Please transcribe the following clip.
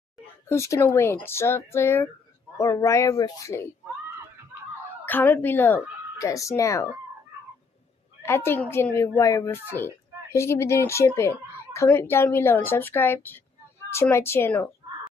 Who's gonna win, Charlotte Flair or Rhea Ripley? Comment below. Guess now. I think it's gonna be Rhea Ripley. Who's gonna be the new champion? Comment down below and subscribe to my channel.